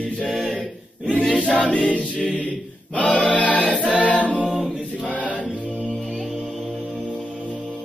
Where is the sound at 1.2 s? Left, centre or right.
Centre.